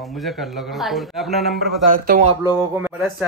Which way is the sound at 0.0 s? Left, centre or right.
Centre.